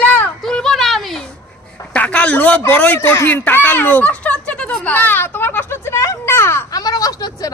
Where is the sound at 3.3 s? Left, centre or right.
Left.